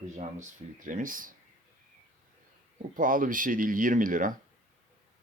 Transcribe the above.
Yapacağımız filtremiz. Bu pahalı bir şey değil, 20 lira.